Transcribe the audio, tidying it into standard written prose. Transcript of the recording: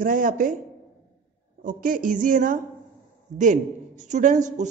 रहा है यहाँ पे? ओके, इजी है ना? Then students.